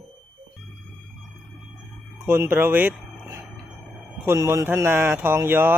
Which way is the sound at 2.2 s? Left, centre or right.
Right.